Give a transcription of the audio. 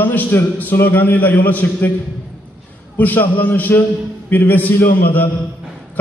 Şahlanıştır sloganıyla yola çıktık. Bu şahlanışı bir vesile olmadan.